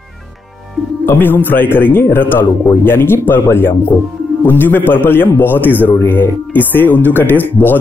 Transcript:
अभी हम फ्राई करेंगे रतालू को, यानी कि पर्पल यम को। उंधियू में पर्पल यम बहुत ही जरूरी है, इससे उंधियू का टेस्ट बहुत